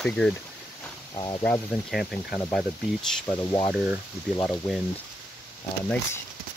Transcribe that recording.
Figured rather than camping kind of by the beach, by the water, would be a lot of wind. Nice.